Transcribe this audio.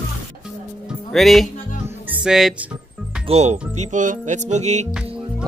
Ready, set, go. People, let's boogie.